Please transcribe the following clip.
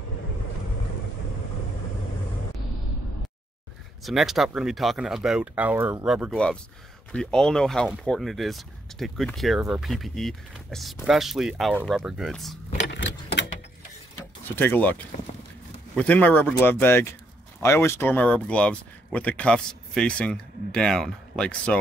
So next up, we're going to be talking about our rubber gloves. We all know how important it is to take good care of our PPE, especially our rubber goods. So take a look. Within my rubber glove bag, I always store my rubber gloves with the cuffs facing down, like so.